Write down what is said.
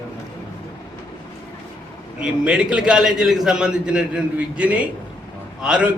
ఈ మెడికల్ కాలేజీలకు సంబంధించినటువంటి విద్యని ఆరోగ్య.